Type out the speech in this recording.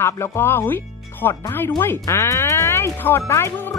แล้วก็เฮ้ยถอดได้ด้วย ถอดได้เพิ่ง